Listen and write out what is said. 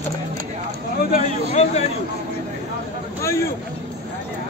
عود أيوب، عود أيوب، أيوب.